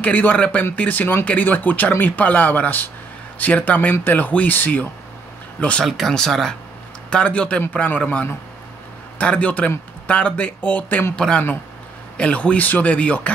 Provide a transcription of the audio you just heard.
Querido arrepentirse y no han querido escuchar mis palabras, ciertamente el juicio los alcanzará. Tarde o temprano, hermano. Tarde o temprano, el juicio de Dios.